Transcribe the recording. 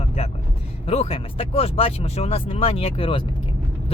Вам дякую. Рухаємось. Також бачимо, що у нас немає ніякої розмітки.